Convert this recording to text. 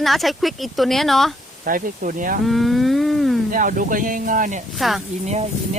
นะใช้ควิกอีกตัวเนี้ยเนาะ ใช้พริกตัวเนี้ย อืม เนี่ยเอาดูกันง่ายๆเนี่ย ค่ะ อีเนี้ย